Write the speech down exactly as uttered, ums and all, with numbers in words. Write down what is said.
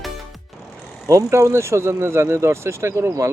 Home টাউনের সৌজন্যে জানিয়ে দেওয়ার চেষ্টা করব।